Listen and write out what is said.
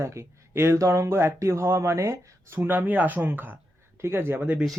থাকে। এল তরঙ্গ অ্যাক্টিভ হওয়া মানে সুনামির আশঙ্কা, ঠিক আছে? আমাদের বেশি।